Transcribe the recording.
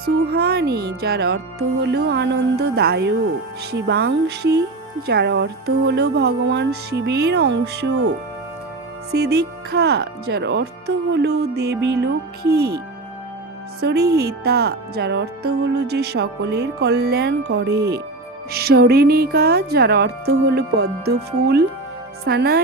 সুহানি, যার অর্থ হলো আনন্দদায়ক। শিবাংশী, যার অর্থ হলো ভগবান শিবের অংশ। সিদীক্ষা, যার অর্থ হলো দেবী লক্ষ্মী। সরিহিতা, যার অর্থ হলো যে সকলের কল্যাণ করে। সরিণিকা, যার অর্থ হলো পদ্মফুল। সানা।